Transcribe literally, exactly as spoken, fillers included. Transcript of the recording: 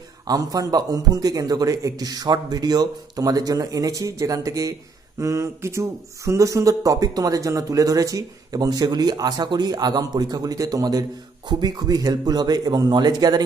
Amphan বা উমফুনকে কেন্দ্র করে একটি শর্ট ভিডিও তোমাদের জন্য এনেছি, যেখান থেকে কিছু সুন্দর সুন্দর টপিক তোমাদের জন্য তুলে ধরেছি এবং সেগুলি আশা করি আগাম পরীক্ষাগুলিতে তোমাদের খুবই খুবই হেল্পফুল হবে এবং নলেজ গ্যাদারিং।